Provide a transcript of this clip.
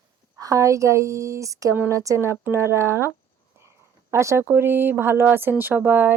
Hi guys, কেমন আছেন আপনারা? আশা করি ভালো আছেন সবাই।